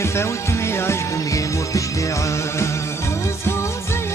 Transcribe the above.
A wi kem-iɛejben deg-i ur tecliɛeḍ.